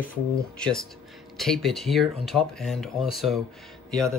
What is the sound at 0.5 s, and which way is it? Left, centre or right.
Speech, centre.